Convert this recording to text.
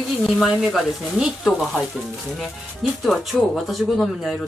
次2枚目がですね、ニットが入ってるんですよね。ニットは超私好みな色。